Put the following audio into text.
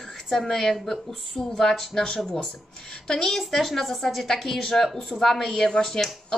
Chcemy jakby usuwać nasze włosy. To nie jest też na zasadzie takiej, że usuwamy je właśnie.